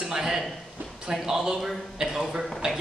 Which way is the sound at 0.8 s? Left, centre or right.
Right.